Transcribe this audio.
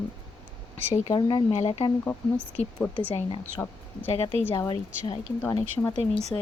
সেই কারণে আর মেলাটা আমি কখনো স্কিপ করতে চাই না। সব জায়গাতেই যাওয়ার ইচ্ছা হয়, কিন্তু অনেক সময়তে মিস হয়ে।